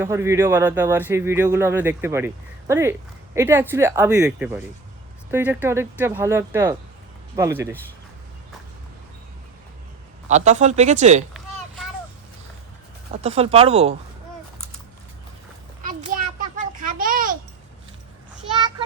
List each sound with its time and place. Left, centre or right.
0.0 s speech: centre
10.2 s speech: right
13.2 s speech: centre
15.9 s a sound: right
18.5 s child singing: centre